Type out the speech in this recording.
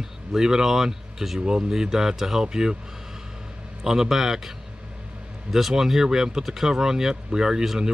Leave it on because you will need that to help you. On the back, this one here, we haven't put the cover on yet. We are using a new